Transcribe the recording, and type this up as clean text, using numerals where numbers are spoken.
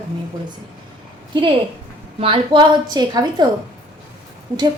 ঘুমিয়ে পড়েছে। কিরে, মালপোয়া হচ্ছে, খাবি তো? উঠে।